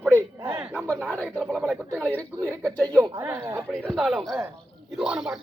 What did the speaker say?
அப்படி நம்ம நாடகத்துல பல பல குற்றங்கள் இருக்கும், இருக்க செய்யும். அப்படி இருந்தாலும் இதுவோ நம்ம.